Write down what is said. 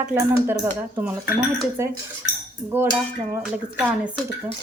टाकल्यानंतर बघा, तुम्हाला तर माहितीच आहे, गोड असल्यामुळं लगेच पाणी सुटतं.